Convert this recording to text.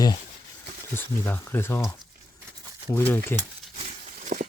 예, 좋습니다. 그래서 오히려 이렇게.